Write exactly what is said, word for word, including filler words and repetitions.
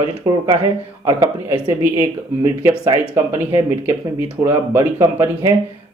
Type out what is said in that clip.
करोड़ का है और कंपनी ऐसे भी एक mid cap size company है, मिड कैप में भी थोड़ा बड़ी कंपनी है।